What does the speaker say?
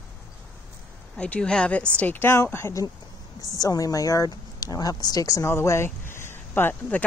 I do have it staked out. I didn't, because it's only in my yard. I don't have the stakes in all the way. But the